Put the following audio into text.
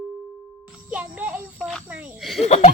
อยากได้ไอโฟนใหม่